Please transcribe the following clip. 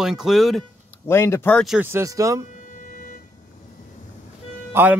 Include lane departure system, automatic.